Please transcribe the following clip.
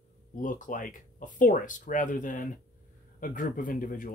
look like a forest rather than a group of individual